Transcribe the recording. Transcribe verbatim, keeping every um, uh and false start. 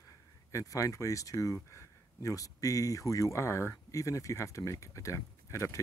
And find ways to, you know, be who you are, even if you have to make adapt adaptations.